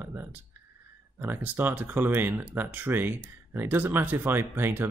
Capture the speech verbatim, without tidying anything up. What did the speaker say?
Like that. And I can start to colour in that tree, and it doesn't matter if I paint over.